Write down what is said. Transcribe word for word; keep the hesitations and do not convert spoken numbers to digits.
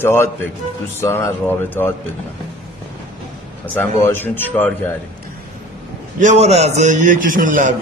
هات بگو، دوست دارم از رابطه هات بدونم، مثلا باهاشون چیکار کردی؟ یه بار از یکیشون لب.